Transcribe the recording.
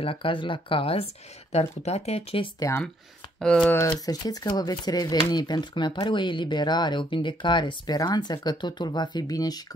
La caz la caz, dar cu toate acestea, să știți că vă veți reveni, pentru că mi-apare o eliberare, o vindecare, speranță că totul va fi bine și că